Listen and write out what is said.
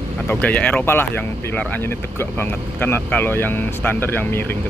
Atau gaya Eropa lah, yang pilar A-nya ini tegak banget. Karena kalau yang standar yang miring.